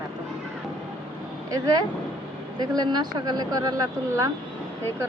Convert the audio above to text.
এই যে দেখলেন না সকালে করলা তুললাম, এই।